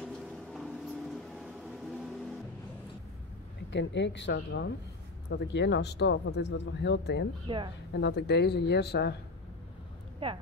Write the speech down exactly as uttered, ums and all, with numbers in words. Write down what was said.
Ik kin ek sa dwaan dat ik hjir no stop, want dit wurdt wol hiel tin. Ja. En dat ik dizze hjir sa Ja.